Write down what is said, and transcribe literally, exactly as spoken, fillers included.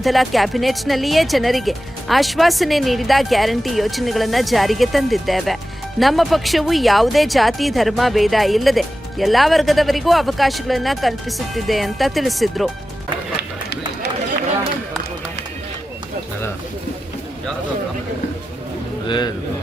ಮೊದಲ ಕ್ಯಾಬಿನೆಟ್ನಲ್ಲಿಯೇ ಜನರಿಗೆ ಆಶ್ವಾಸನೆ ನೀಡಿದ ಗ್ಯಾರಂಟಿ ಯೋಜನೆಗಳನ್ನು ಜಾರಿಗೆ ತಂದಿದ್ದೇವೆ. ನಮ್ಮ ಪಕ್ಷವು ಯಾವುದೇ ಜಾತಿ, ಧರ್ಮ ಭೇದ ಇಲ್ಲದೆ ಎಲ್ಲಾ ವರ್ಗದವರಿಗೂ ಅವಕಾಶಗಳನ್ನು ಕಲ್ಪಿಸುತ್ತಿದೆ ಅಂತ ತಿಳಿಸಿದ್ರು. లేదు.